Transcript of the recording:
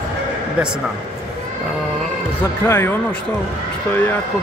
10 dana. Za kraj, ono što je jako